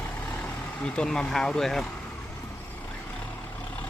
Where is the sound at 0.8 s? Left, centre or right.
Centre.